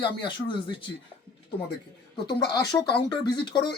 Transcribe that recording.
আমি অ্যাসুরেন্স দিচ্ছি তোমাদেরকে। তো তোমরা আসো, কাউন্টার ভিজিট করো।